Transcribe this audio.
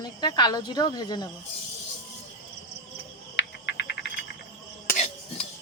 অনেকটা কালো জিরেও ভেজে নেব।